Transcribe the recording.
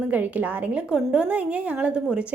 കഴിക്കില്ല. ആരെങ്കിലും കൊണ്ടുവന്നു കഴിഞ്ഞാൽ ഞങ്ങളത് മുറിച്ച്.